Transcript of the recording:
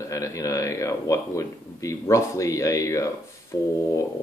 And in a what would be roughly a 4